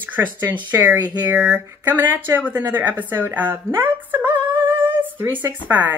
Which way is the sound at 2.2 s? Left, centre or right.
Right.